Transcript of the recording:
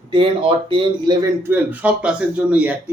10 or 10, 11, 12 সব ক্লাসের জন্যই একই।